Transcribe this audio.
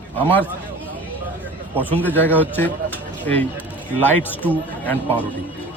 আমার পছন্দের জায়গা হচ্ছে এই light stew and পাউরুটি।